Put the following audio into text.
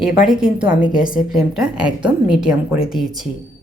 এবারে কিন্তু আমি গ্যাসের ফ্লেমটা একদম মিডিয়াম করে দিয়েছি।